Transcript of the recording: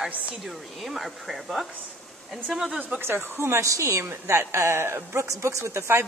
Our Sidurim, our prayer books. And some of those books are Chumashim, that books with the 5